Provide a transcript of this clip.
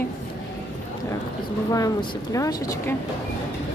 Так, збиваємо всі пляшечки.